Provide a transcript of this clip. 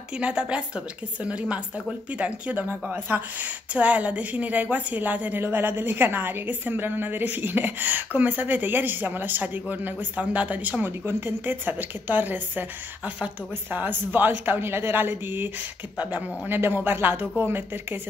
Mattinata presto perché sono rimasta colpita anch'io da una cosa, cioè la definirei quasi la telenovela delle Canarie che sembra non avere fine. Come sapete, ieri ci siamo lasciati con questa ondata, diciamo, di contentezza perché Torres ha fatto questa svolta unilaterale che ne abbiamo parlato come e perché si è